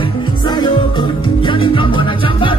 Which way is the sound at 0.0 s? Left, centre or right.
Centre.